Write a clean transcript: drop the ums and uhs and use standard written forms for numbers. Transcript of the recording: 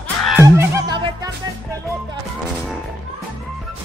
¡Ah! ¡Deja de aventarte pelota!